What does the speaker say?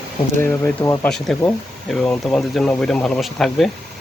বন্ধুরা, এইভাবেই তোমার পাশে থেকো এবং তোমাদের জন্য অবিরাম ভালোবাসা থাকবে।